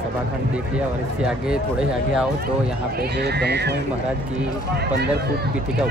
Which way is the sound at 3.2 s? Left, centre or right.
Right.